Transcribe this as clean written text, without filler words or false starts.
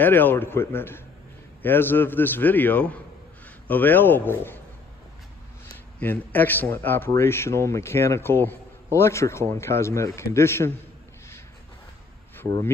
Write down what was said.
At Allard Equipment, as of this video, available in excellent operational, mechanical, electrical, and cosmetic condition for